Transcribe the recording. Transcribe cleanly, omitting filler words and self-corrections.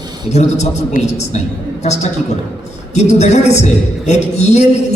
এখানে তো ছাত্র পলিটিক্স নাই, কাজটা কি করে? কিন্তু দেখা গেছে এক ইয়েল।